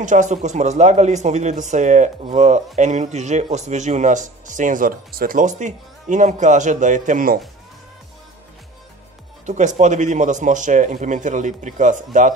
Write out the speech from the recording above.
V času, ko smo razlagali, smo videli, da se je v eni minuti že osvežil naš senzor svetlosti in nam kaže, da je temno. Tukaj spodaj vidimo, da smo še implementirali prikaz datuma.